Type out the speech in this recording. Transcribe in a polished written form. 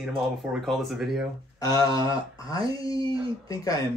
Seen them all before we call this a video? I think I am.